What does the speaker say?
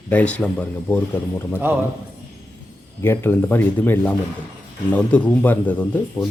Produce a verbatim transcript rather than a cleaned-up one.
டைல்ஸ்லாம் பாருங்கள், போருக்கு அது மூடுற மாதிரி கேட்டில் இந்த மாதிரி எதுவுமே இல்லாமல் இருந்தது. முன்ன வந்து ரூம்பாக இருந்தது வந்து இப்போ வந்து.